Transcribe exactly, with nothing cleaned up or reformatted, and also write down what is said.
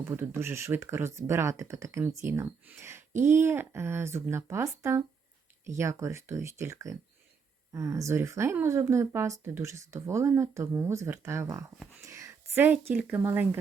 Буду дуже швидко розбирати по таким цінам. І е, зубна паста. Я користуюсь тільки з Oriflame зубною пастою, дуже задоволена, тому звертаю увагу. Це тільки маленька.